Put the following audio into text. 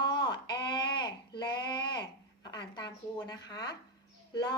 แอ แล เอาอ่านตามครูนะคะ ล